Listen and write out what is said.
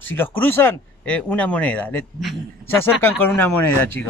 Si los cruzan, una moneda. Se acercan con una moneda, chicos.